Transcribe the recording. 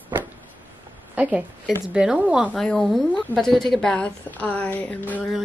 Okay, it's been a while. I'm about to go take a bath. I am really, really